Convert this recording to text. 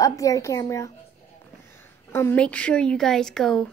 Up there, camera. Make sure you guys go